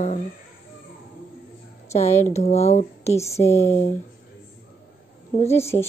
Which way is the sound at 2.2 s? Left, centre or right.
Left.